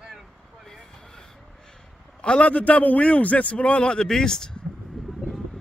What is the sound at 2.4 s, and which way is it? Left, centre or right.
A man's voice, left.